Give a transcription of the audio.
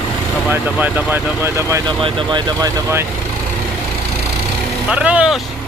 Давай, давай, давай, давай, давай, давай, давай, давай, давай. Хорош!